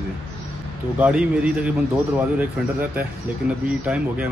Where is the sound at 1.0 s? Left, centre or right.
Centre.